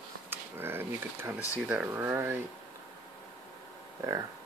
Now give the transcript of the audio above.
And you could kind of see that right there.